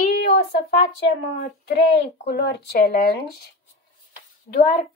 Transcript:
O să facem 3 culori challenge, doar